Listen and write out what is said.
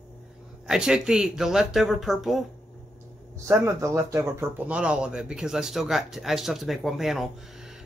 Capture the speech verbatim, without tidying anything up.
I took the, the leftover purple, some of the leftover purple, not all of it, because I still got to, I still have to make one panel.